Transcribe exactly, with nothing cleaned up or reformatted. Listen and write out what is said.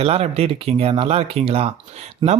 எல்லாரும் எப்படி இருக்கீங்க? நல்லா இருக்கீங்களா? நம்ம.